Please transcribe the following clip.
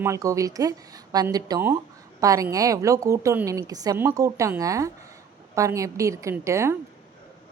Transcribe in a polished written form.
பெருமாள் கோவிலுக்கு வந்துட்டோம். பாருங்கள் எவ்வளோ கூட்டம்னு, இன்னைக்கு செம்ம கூட்டங்க. பாருங்கள் எப்படி இருக்குன்ட்டு.